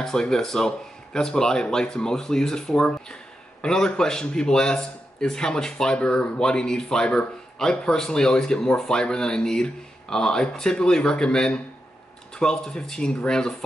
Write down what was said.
Like this. So that's what I like to mostly use it for. Another question people ask is how much fiber, why do you need fiber? I personally always get more fiber than I need. I typically recommend 12 to 15 grams of